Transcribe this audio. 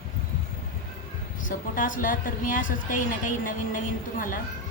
Support असला तर मी असंच काही ना काही नवीन नवीन तुम्हाला.